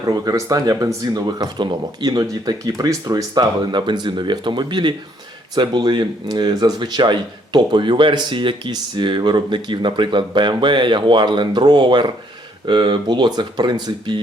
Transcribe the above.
Про використання бензинових автономок. Іноді такі пристрої ставили на бензинові автомобілі. Це були зазвичай топові версії якісь виробників, наприклад, BMW, Jaguar Land Rover. Було це, в принципі,